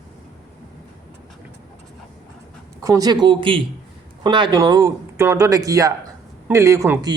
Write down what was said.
ခွန်စစ်ကိုကီခုနကျွန်တော်တွက်တဲ့ကီက24ခွန်ကီ။